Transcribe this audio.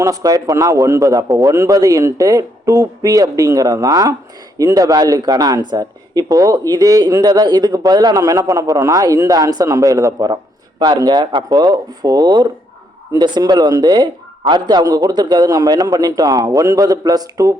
3 square பண்ணால் 9. அப்போ 9 into 2p அப்படிங்கிறது தான் இந்த வேல்யூக்கான ஆன்சர். இப்போது இதே இதுக்கு பதிலாக நம்ம என்ன பண்ண போகிறோம்னா இந்த ஆன்சர் நம்ம எழுத போகிறோம். பாருங்கள், அப்போது 4 இந்த சிம்பிள் வந்து அடுத்து அவங்க கொடுத்துருக்கிறது நம்ம என்ன பண்ணிட்டோம், 9 ப்ளஸ் 2.